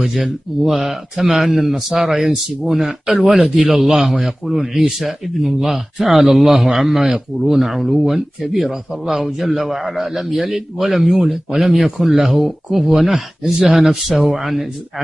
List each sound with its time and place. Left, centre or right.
0.0 s speech: centre
3.1 s speech: right
3.3 s a man's voice: centre
5.0 s a man's voice: centre
11.1 s a man's voice: centre
11.6 s speech: centre